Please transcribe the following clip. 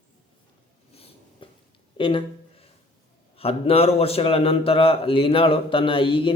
ಇನ್ನು 16 ವರ್ಷಗಳ ನಂತರ ಲೀನಾಳು ತನ್ನ ಈಗಿನ.